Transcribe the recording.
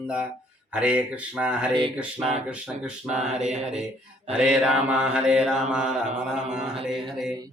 Hare Krishna Hare Krishna Krishna Krishna Hare Hare, Hare Rama Hare Rama Rama Rama Hare Hare.